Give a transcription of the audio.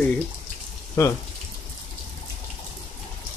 Huh.